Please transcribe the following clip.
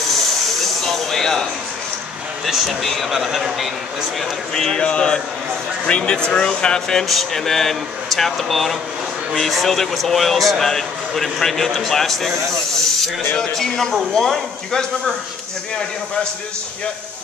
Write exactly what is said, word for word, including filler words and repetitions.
This is all the way up. This should be about a hundred eighty. This should be a hundred. We uh, reamed it through half inch and then tapped the bottom. We filled it with oil so that it would impregnate the plastic. They're gonna uh, team number one. Do you guys remember, have any idea how fast it is yet?